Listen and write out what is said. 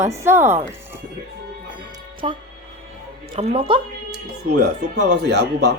왔어? 자, 안 먹어? 수호야, 소파 가서 야구 봐.